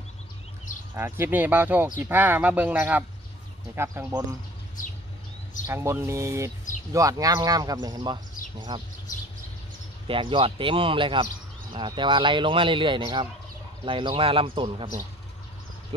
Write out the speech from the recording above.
คลิปนี้บ่าวโชคสิพามาเบิ่งนะครับ นี่ครับ ข้างบน ข้างบนนี่ยอดงามๆ ครับนี่ เห็นบ่ นี่ครับ แตกยอดเต็มเลยครับ แต่ว่าไล่ลงมาเรื่อยๆ นี่ครับ ไล่ลงมาลำต้นครับนี่